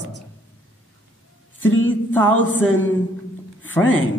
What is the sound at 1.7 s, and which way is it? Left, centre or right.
Speech, left.